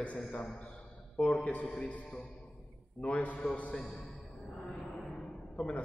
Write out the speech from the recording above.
Presentamos por Jesucristo nuestro Señor. Tomen.